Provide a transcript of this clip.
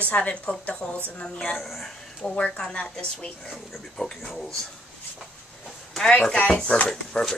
Just haven't poked the holes in them yet. We'll work on that this week. Yeah, we're going to be poking holes. All right, guys. Perfect, perfect, perfect.